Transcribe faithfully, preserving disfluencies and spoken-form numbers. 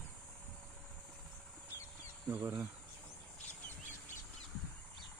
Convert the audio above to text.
இங்கே பாருங்க.